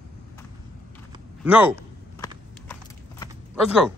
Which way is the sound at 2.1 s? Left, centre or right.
Centre.